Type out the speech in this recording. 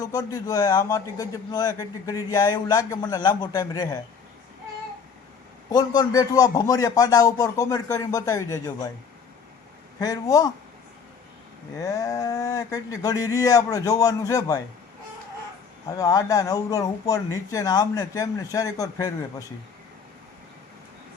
કરી દીધું હોય. આમાંથી ગજબનો હોય, કેટલી ઘડી રહ્યા એવું લાગે મને, લાંબો ટાઈમ રહે. કોણ કોણ બેઠું આ ભમરિયા પાડા ઉપર, કોમેન્ટ કરીને બતાવી દેજો ભાઈ. ફેરવો એ કેટલી ઘડી રીએ આપણે જોવાનું છે ભાઈ. આ તો આડા ને અવરણ, ઉપર નીચે ને આમને તેમને ચારેકોર ફેરવે પછી.